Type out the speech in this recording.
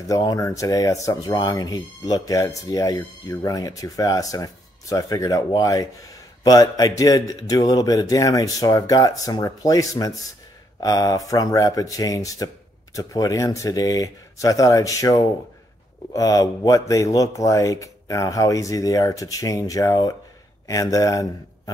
The owner and said, hey, something's wrong. And he looked at it and said, yeah, you're running it too fast. And so I figured out why. But I did do a little bit of damage, so I've got some replacements from RapidChange to put in today. So I thought I'd show what they look like, how easy they are to change out, and then